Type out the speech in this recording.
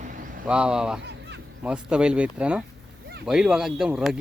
वा वा वा, मस्त बैल मित्रांनो. बैल बघा एकदम रगी.